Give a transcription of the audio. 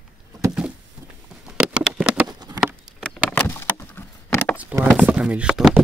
Сплавится там или что?